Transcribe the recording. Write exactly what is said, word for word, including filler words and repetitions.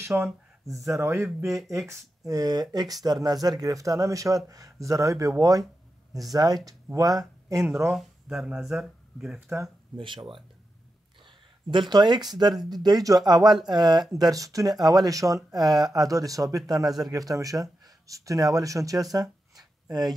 شان ضرایب x، x در نظر گرفته نمی شود، ضرایب y، z و n را در نظر گرفته می شود. دلتا x در اینجا اول در ستون اولشان اعداد ثابت در نظر گرفته می‌شه. ستون اولشان چی هست؟